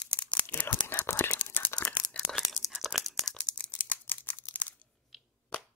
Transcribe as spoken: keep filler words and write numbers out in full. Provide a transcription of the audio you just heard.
Iluminador, iluminador, iluminador, iluminador, iluminador.